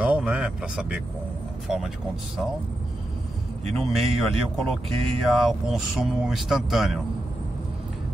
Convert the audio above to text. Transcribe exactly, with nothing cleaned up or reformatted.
Né, para saber com a forma de condução. E no meio ali eu coloquei a, o consumo instantâneo.